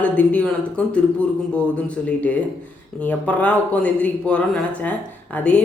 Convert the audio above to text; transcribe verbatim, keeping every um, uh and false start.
திண்டிவனத்துக்கும் திருப்பூருக்கும் போகுதுன்னு சொல்லிட்டு. நீ எப்பட்றா உட்காந்து எந்திரிக்க போகிறோன்னு நினச்சேன். அதே.